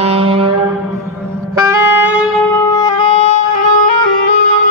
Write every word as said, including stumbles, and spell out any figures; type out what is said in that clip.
(no speech)